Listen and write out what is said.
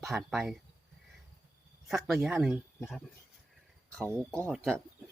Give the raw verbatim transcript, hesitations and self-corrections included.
ผ่านไป สักระยะหนึ่งนะครับ เขาก็จะ